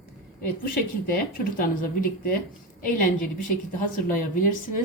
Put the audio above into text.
Evet, bu şekilde çocuklarınızla birlikte eğlenceli bir şekilde hazırlayabilirsiniz.